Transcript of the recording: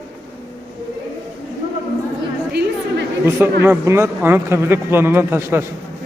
Bunlar Anıtkabir'de kullanılan taşlar.